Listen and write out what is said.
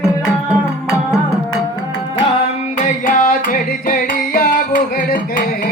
தானம்மா. தாந்தையா செடி செடியா புகெடுத்து.